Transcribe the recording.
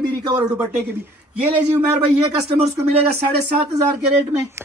भी रिकवर, दुपट्टे के भी। ये ले जी उमर भाई, ये कस्टमर्स को मिलेगा 7,500 के रेट में।